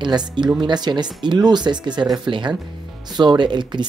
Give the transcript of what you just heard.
En las iluminaciones y luces que se reflejan sobre el cristal.